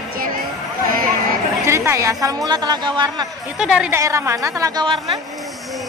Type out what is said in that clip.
Cerita ya, asal mula Telaga Warna. Itu dari daerah mana Telaga Warna?